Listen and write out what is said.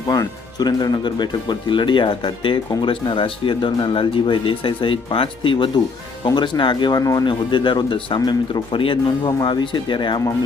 પણ સુરેન્દ્રનગર બેઠક પરથી લડ્યા હતા. તે કોંગ્રેસના રાષ્ટ્રીય દળના લાલજીભાઈ દેસાઈ સહિત 5થી વધુ કોંગ્રેસના આગેવાનો અને હોદ્દેદારો સામે મિત્રો ફરિયાદ નોંધવામાં આવી છે. ત્યારે આ મામલે